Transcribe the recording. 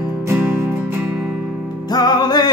Darling.